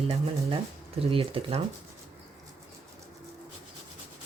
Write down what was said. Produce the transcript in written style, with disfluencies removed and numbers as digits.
இல்லாமல் நல்லா துருவி எடுத்துக்கலாம்.